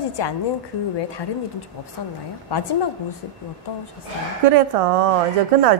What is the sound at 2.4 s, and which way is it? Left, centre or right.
Speech, left.